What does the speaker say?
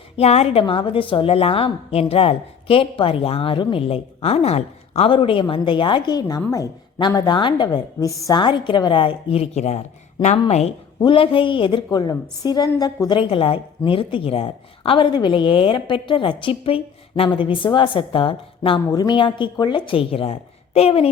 யாரிடமாவது சொல்லலாம் என்றால் கேட்பார் யாரும் இல்லை. ஆனால் அவருடைய மந்தையாகி நம்மை நமது ஆண்டவர் விசாரிக்கிறவராய் இருக்கிறார். நம்மை உலகை எதிர்கொள்ளும் சிறந்த குதிரைகளாய் நிறுத்துகிறார். அவரது விலையேற பெற்ற ரட்சிப்பை நமது விசுவாசத்தால் நாம் உரிமையாக்கிக் கொள்ளச் செய்கிறார். தேவனை.